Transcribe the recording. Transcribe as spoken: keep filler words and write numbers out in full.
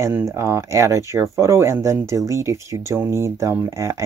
And uh, edit your photo, and then delete if you don't need them.